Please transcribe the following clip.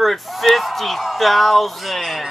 150,000.